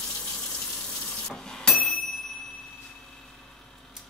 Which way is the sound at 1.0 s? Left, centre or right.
Centre.